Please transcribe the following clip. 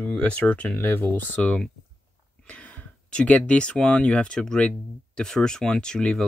a certain level. So to get this one, you have to upgrade the first one to level